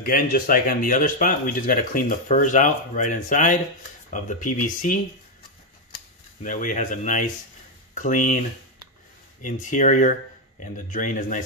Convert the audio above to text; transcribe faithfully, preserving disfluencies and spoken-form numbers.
Again, just like on the other spot, we just gotta clean the furs out right inside of the P V C. That way it has a nice, clean interior and the drain is nice.